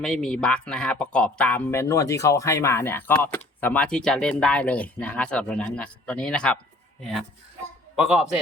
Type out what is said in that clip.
ไม่มี bug นะฮะประกอบตาม manual ที่เขาให้มาเนี่ยก็สามารถที่จะเล่นได้เลยนะฮะสำหรับตัวนั้นนะตัวนี้นะครับเนี่ย ประกอบเสร็จ